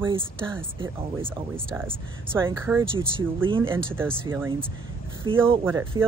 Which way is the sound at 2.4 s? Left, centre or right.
Centre.